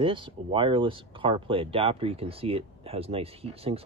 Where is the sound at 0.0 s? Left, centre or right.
Centre.